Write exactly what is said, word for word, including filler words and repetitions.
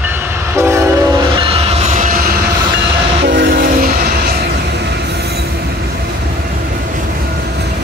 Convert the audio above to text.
(no speech)